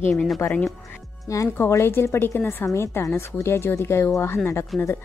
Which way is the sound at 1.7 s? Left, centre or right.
Left.